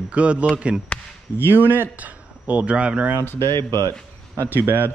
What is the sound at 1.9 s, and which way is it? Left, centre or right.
Speech, right.